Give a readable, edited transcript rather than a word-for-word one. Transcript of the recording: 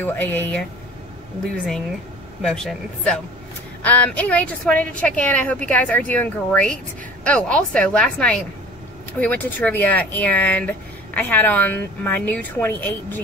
A losing motion. So anyway, just wanted to check in. I hope you guys are doing great. Oh, also last night we went to trivia and I had on my new 28